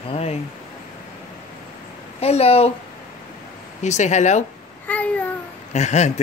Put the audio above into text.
Hi. Hello. You say hello? Hello.